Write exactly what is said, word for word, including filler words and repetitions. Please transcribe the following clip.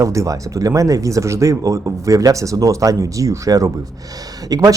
Девайс. Тобто для мене він завжди о, виявлявся все одно останню дію, що я робив. Як бачите,